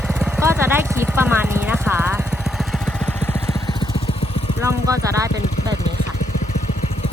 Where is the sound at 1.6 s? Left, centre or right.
Right.